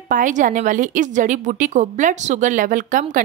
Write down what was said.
पाई जाने वाली इस जड़ी बूटी को blood sugar level कम करने।